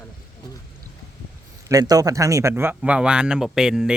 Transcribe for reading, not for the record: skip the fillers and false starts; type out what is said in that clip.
เล่นโตผัดทางนี้ผัดว่าหวานนำบ่เป็นเด